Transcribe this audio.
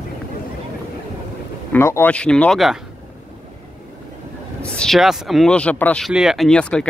Но очень много. Сейчас мы уже прошли несколько